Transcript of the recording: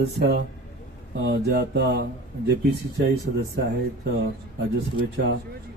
सदस्य ज्या आता JPCच्याही सदस्य आहेत, राज्यसभेच्या.